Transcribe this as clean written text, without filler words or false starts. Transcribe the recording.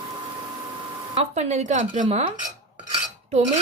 Of பண்ணதுக்கு அப்புறமா.